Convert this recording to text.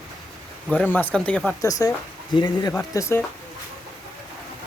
ঘরের মাঝখান থেকে ফাটতেছে, ধীরে ধীরে ফাটতেছে।